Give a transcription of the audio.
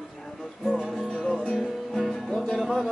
Los flores, dolores.